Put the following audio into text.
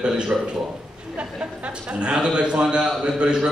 Belly's repertoire. And how did they find out Leadbelly's